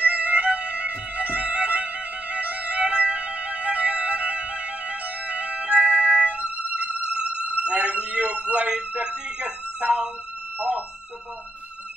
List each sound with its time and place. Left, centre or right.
0.0 s music: right